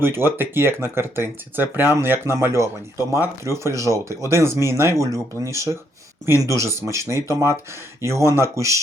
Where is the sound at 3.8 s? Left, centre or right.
Right.